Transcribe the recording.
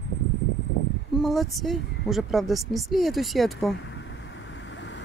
Молодцы. Уже, правда, снесли эту сетку.